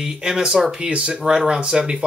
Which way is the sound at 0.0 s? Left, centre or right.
Centre.